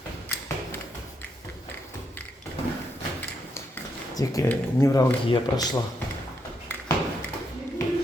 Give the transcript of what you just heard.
Тільки невралгія пройшла.